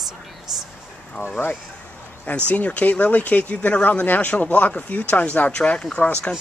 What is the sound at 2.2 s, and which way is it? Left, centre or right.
Speech, left.